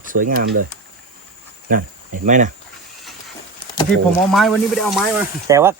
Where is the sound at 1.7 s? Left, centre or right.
Right.